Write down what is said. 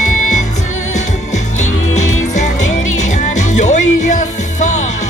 よいやさ。